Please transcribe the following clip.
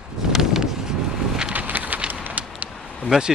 A message.